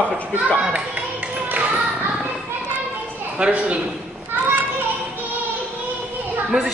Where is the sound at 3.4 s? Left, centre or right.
Right.